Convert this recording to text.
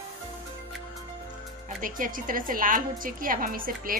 अब देखिए अच्छी तरह से लाल हो चुकी है। अब हम इसे प्लेट।